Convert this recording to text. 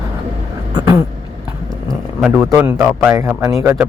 มาดูต้นต่อไปครับ อันนี้ก็จะ